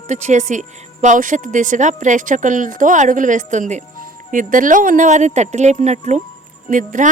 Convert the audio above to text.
చేసి భవిష్యత్తు దిశగా ప్రేక్షకులతో అడుగులు వేస్తుంది. నిద్రలో ఉన్నవారిని తట్టిలేపినట్లు, నిద్ర.